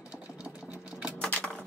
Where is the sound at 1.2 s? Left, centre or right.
Centre.